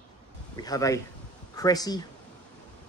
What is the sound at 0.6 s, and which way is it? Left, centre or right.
Speech, centre.